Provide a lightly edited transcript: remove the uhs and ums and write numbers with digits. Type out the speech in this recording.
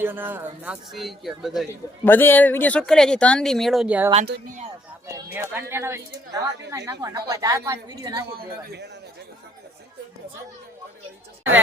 નાખશી કે બધા? બધી હવે વિડીયો શૂટ કરી, હજી 3 દી મેળો છે, હવે વાંધો જ નહીં આવે. આપણે મેળો કન્ટેનર રામાપીરમાં જ નાખવા, 4-5 વિડીયો નાખી દેવા.